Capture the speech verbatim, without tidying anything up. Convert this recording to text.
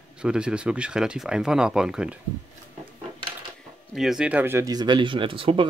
so dass ihr das wirklich relativ einfach nachbauen könnt. Wie ihr seht, habe ich ja diese Welle schon etwas vorbereitet.